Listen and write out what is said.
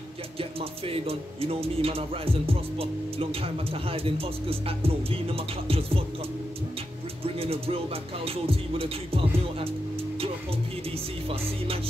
Get my fade on, you know me, man, I rise and prosper. Long time I to hide in Oscars act, no lean in my cup, just vodka. Bringing the real back, I was OT with a £2 meal act. Grew up on PDC, if I see man.